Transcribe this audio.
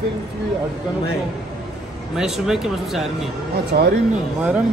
اڈ کنو۔ میں شمے کہ مشو چارنی۔ ہاں، چارنی۔ مارن۔